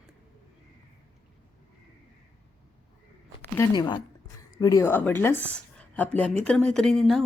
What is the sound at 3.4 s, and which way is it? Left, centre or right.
A woman's voice, centre.